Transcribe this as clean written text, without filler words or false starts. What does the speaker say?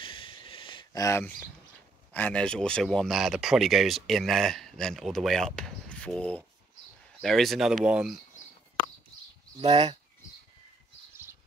And there's also one there that probably goes in there, then all the way up for... There is another one there.